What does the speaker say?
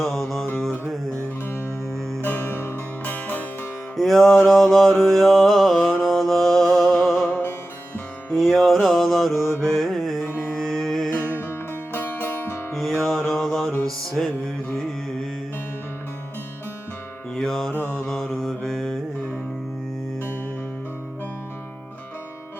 Yaralar beni. Yaralar, yaralar, yaralar beni. Yaralar sevdim, yaralar beni.